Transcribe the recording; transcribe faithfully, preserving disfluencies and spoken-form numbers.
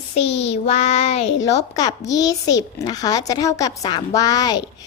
สี่วาย ลบกับ ยี่สิบ นะคะ จะเท่ากับ สามวาย